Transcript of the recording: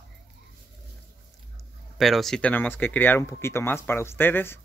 Pero sí tenemos que criar un poquito más para ustedes.